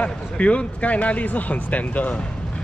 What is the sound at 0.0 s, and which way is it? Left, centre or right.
Speech, left.